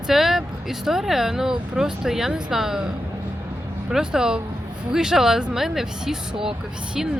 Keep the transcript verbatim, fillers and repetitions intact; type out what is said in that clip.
Це історія, ну просто я не знаю, просто вижала з мене всі соки, всі.